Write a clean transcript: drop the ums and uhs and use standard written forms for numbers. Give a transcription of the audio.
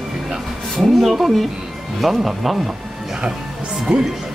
みんな。そんなに？なんなんなんなん。いや、すごいよ。